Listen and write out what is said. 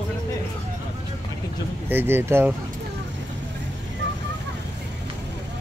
এই যে এটাও।